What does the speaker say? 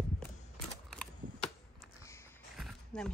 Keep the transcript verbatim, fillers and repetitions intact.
And then